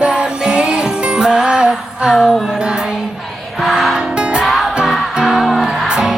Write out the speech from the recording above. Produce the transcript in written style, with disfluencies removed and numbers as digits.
แบบนี้มาเอาอะไร